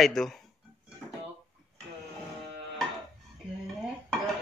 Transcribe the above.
Itu? Untuk ke.